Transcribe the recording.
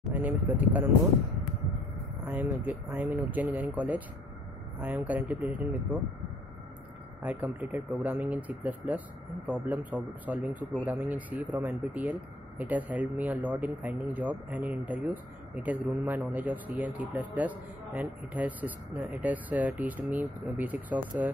My name is Pratik Kanungo. I am in Ujjain Engineering College. I am currently placed in Wipro. I completed programming in C++ and problem solving through programming in C from NPTEL. It has helped me a lot in finding job and in interviews. It has grown my knowledge of C and C++, and it has taught me basics of